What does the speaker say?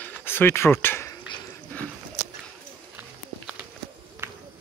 Sweet fruit.